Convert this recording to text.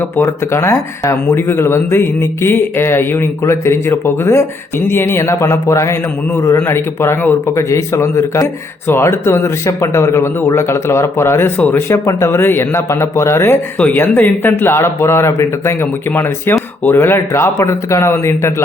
போகிறதுக்கான முடிவுகள் வந்து இன்னைக்கு ஈவினிங்குள்ளே தெரிஞ்சிட போகுது. இந்திய அணி என்ன பண்ண போறாங்க? இன்னும் 300 ரன் அடிக்க போறாங்க. ஒரு பக்கம் ஜெய்ஸ்வால் வந்து இருக்காரு. ஸோ அடுத்து வந்து ரிஷப் பண்ட் அவர்கள் வந்து உள்ள களத்தில் வர போறாரு. ஸோ ரிஷப் பண்ட் அவர் என்ன பண்ண போறாரு, ஸோ எந்த இன்டென்ட்ல ஆட போறாரு அப்படின்றது தான் இங்க முக்கியமான விஷயம். ஒருவேளை டிரா பண்றதுக்கான வந்து இன்டென்ட்ல